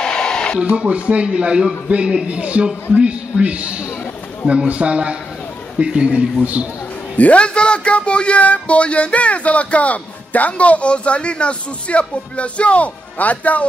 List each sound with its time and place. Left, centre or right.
0.0 s a sound: centre
0.7 s a man's voice: right
7.2 s speech: left